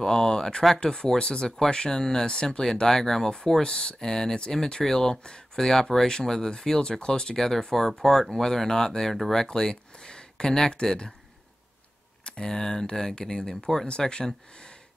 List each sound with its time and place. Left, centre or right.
0.0 s speech: centre
9.5 s speech: centre
12.3 s speech: centre